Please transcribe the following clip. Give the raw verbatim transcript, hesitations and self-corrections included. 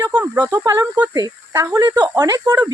রকম ব্রত পালন করতে, তাহলে তো অনেক বড়।